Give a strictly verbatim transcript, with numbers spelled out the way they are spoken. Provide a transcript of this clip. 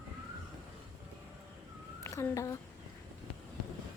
കണ്ടോ?